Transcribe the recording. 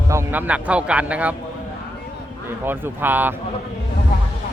ต้องน้ำหนักเท่ากันนะครับ นี่พรสุภา